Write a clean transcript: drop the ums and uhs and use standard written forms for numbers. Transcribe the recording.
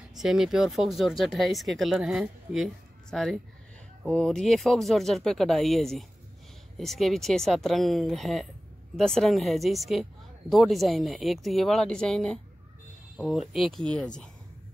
Semi pure faux georgette है, इसके colour हैं ये सारे। और ये फोक्स जॉर्जेट पे कढ़ाई है जी, इसके भी 6-7 रंग है, 10 रंग है जी। इसके दो डिज़ाइन है, एक तो ये वाला डिज़ाइन है और एक ये है जी।